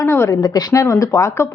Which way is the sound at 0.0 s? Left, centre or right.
Left.